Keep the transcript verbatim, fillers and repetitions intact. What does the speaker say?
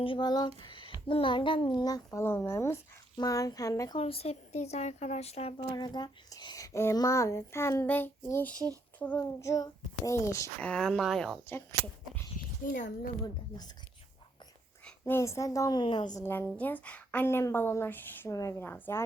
Balon. Bunlardan minnak balonlarımız. Mavi pembe konseptliyiz arkadaşlar bu arada. Ee, mavi, pembe, yeşil, turuncu ve yeşil, e, mavi olacak bu şekilde. Milan da burada nasıl kaçıyor korkuyorum. Neyse, doğum gününe hazırlanacağız. Annem balonları şişirmeme biraz yardım.